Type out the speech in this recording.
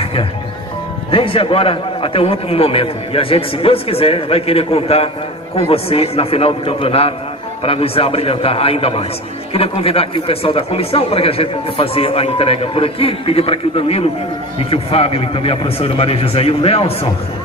Desde agora até o último momento. E a gente, se Deus quiser, vai querer contar com você na final do campeonato para nos abrilhantar ainda mais. Queria convidar aqui o pessoal da comissão para que a gente possa fazer a entrega por aqui, pedir para que o Danilo e que o Fábio e também a professora Maria José e o Nelson.